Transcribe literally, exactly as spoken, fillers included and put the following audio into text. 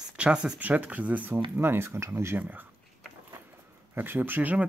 Czasy sprzed kryzysu na nieskończonych ziemiach. Jak się przyjrzymy